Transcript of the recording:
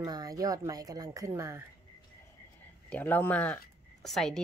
มายอดใหม่กำลังขึ้นมา เดี๋ยวเรามาใส่ดิน